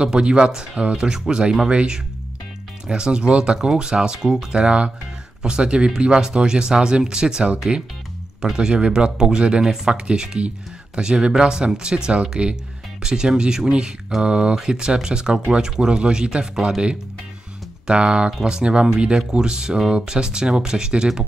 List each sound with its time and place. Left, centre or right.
0.0 s speech: right
8.5 s speech: right
17.8 s speech: right